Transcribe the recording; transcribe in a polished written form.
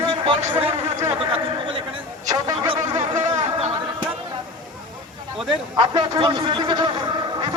পাঠ করে পতাকা তুলবো বলে এখানে আমরা পূর্ব পরিকল্পিত আমাদের একটা ওদের কর্মসূচি।